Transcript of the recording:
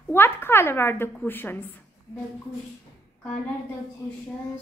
What color are the cushions? The color the cushions.